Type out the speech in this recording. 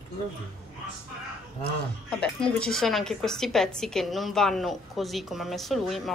Ah. Vabbè, comunque ci sono anche questi pezzi che non vanno così come ha messo lui, ma